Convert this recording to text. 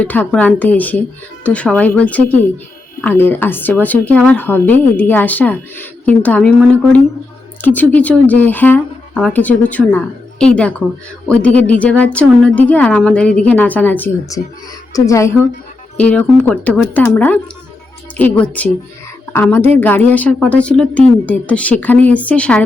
ঠাকুর আনতে এসে। তো সবাই বলছে কি আগের আসছে বছর কি আবার হবে এদিকে আসা? কিন্তু আমি মনে করি কিছু কিছু যে হ্যাঁ, আবার কিছু কিছু না। এই দেখো ওইদিকে ডিজে বাজছে অন্যদিকে, আর আমাদের এদিকে নাচানাচি হচ্ছে। তো যাই হোক, এরকম করতে করতে আমরা এগোচ্ছি। আমাদের গাড়ি আসার কথা ছিল 3টে, তো সেখানে এসছে সাড়ে।